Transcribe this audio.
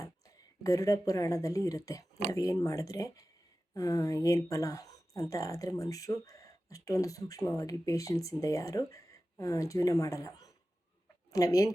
ಗರುಡ ಪುರಾಣದಲ್ಲಿ ಇರುತ್ತೆ, ನಾವೇನು ಮಾಡಿದ್ರೆ ಏನು ಫಲ ಅಂತ. ಆದರೆ ಮನುಷ್ಯರು ಅಷ್ಟೊಂದು ಸೂಕ್ಷ್ಮವಾಗಿ ಪೇಷನ್ಸಿಂದ ಯಾರೂ ಜೀವನ ಮಾಡೋಲ್ಲ. ನಾವೇನು.